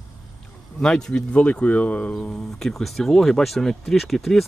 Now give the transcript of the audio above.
Навіть від великої кількості вологи, бачите, вони трішки тріснули.